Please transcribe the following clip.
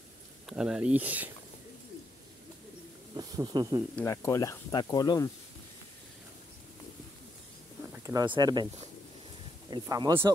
La nariz. La cola, está colón. Para que lo observen. El famoso.